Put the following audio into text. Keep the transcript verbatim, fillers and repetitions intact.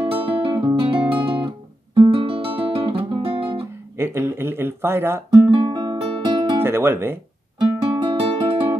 El, el, el, el fa era... Se devuelve.